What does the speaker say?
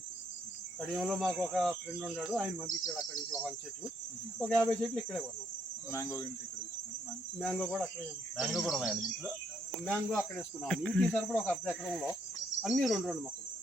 కడియంలో మాకు ఒక ఫ్రెండ్ ఉన్నాడు, ఆయన పంపించాడు అక్కడి నుంచి ఒక 100 చెట్లు. ఒక 50 చెట్లు ఇక్కడే కొన్నాం. మ్యాంగో ఏంటి ఇక్కడ తీసుకున్నాం? మ్యాంగో కూడా అక్కడే. మ్యాంగో కూడా ఉన్నాయండి దీంట్లో? మ్యాంగో అక్కడ వేసుకున్నాం. ఇంటికి సరిపడా ఒక అర్ధ ఎకరంలో అన్ని రెండు రెండు మొక్కలు.